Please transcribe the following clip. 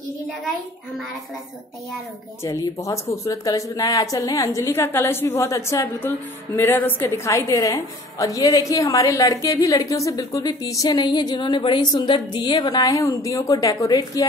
लगाई, हमारा कलश तैयार हो गया। चलिए, बहुत खूबसूरत कलश बनाया आंचल ने। अंजलि का कलश भी बहुत अच्छा है, बिल्कुल मिरर उसके दिखाई दे रहे हैं। और ये देखिए, हमारे लड़के भी लड़कियों से बिल्कुल भी पीछे नहीं है, जिन्होंने बड़े ही सुंदर दिए बनाए हैं, उन दियों को डेकोरेट किया।